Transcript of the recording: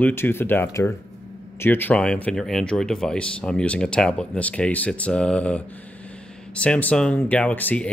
Bluetooth adapter to your Triumph and your Android device. I'm using a tablet in this case. It's a Samsung Galaxy.